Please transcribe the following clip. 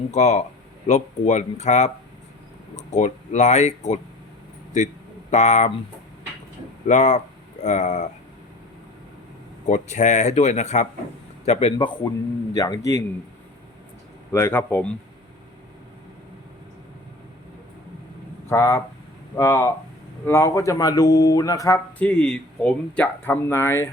ก็รบกวนครับ กดไลค์กด ติดตาม แล้ว กดแชร์ให้ด้วยนะครับ จะเป็นพระคุณอย่างยิ่ง เลยครับผม ครับ เราก็จะมาดูนะครับที่ผมจะทำนาย